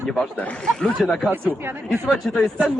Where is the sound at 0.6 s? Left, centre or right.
Centre.